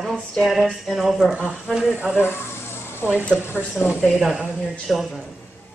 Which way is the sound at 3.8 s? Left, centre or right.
Centre.